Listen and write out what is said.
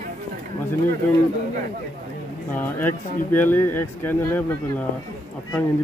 Amatsi nelitum ex EPLA, ex KNLF lapen la aphrang.